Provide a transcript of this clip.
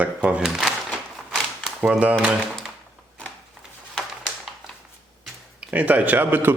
Tak powiem. Wkładamy. Pamiętajcie, aby tu